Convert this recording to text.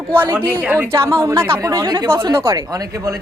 Quality ওর জামা ওড়না কাপড়ের জন্য পছন্দ করে। অনেকে বলে।